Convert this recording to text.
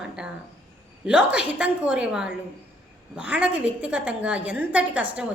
లోకహితం కోరేవాళ్ళు, వాళ్ళకి వ్యక్తిగతంగా ఎంతటి కష్టం.